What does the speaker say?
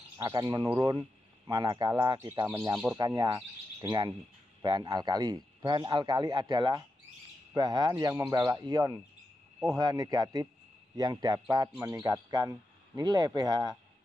Akan menurun manakala kita menyampurkannya dengan bahan alkali. Bahan alkali adalah bahan yang membawa ion OH negatif yang dapat meningkatkan nilai pH.